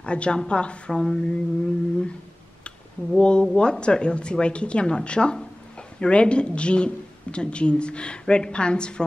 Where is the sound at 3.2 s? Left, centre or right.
Centre.